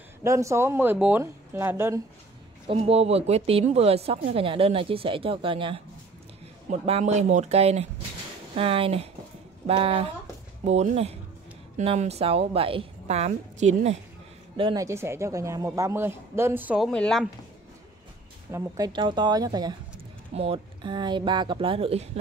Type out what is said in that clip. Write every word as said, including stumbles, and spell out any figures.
Đơn số mười bốn là đơn combo vừa quế tím vừa sóc nha cả nhà. Đơn này chia sẻ cho cả nhà một ba mươi một cây này, hai này, ba, bốn này, năm, sáu, bảy, tám, chín này. Đơn này chia sẻ cho cả nhà một ba mươi. Đơn số mười lăm là một cây trâu to nhá cả nhà. một, hai, ba cặp lá rưỡi.